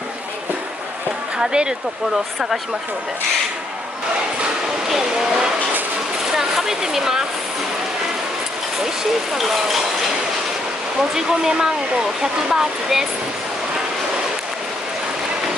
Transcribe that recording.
食べるところを探しましょうね。 OK ね。じゃあ食べてみます。美味しいかな。もち米マンゴー100バーツです。